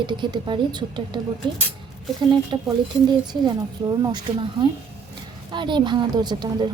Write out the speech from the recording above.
কেটে খেতে পারি, ছোট্ট একটা বটি। এখানে একটা পলিথিন দিয়েছি যেন ফ্লোর নষ্ট না হয়। আর এই ভাঙা দরজাটা আমাদের।